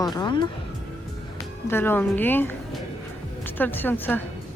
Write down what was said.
Koron. DeLonghi 4000.